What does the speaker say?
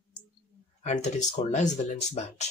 and that is called as valence band.